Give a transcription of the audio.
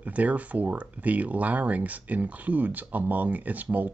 Therefore, the larynx includes among its